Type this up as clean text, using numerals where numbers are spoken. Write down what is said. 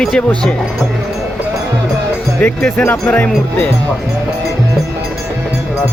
নিচে বসে দেখতেছেন আপনারা এই মুহূর্তে।